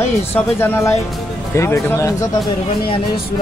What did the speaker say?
है सबैजनालाई। फेरि भेटौँला। सक्नुहुन्छ तपाईँहरू पनि यहाँनिर।